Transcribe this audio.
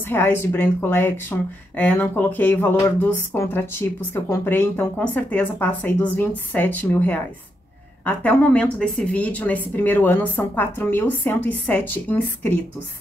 Reais de Brand Collection, não coloquei o valor dos contratipos que eu comprei, então com certeza passa aí dos 27 mil reais. Até o momento desse vídeo, nesse primeiro ano, são 4.107 inscritos.